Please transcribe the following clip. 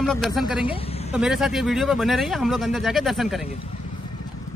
हम लोग दर्शन करेंगे। तो मेरे साथ ये वीडियो पे बने रहिए, हम लोग अंदर जाके दर्शन करेंगे।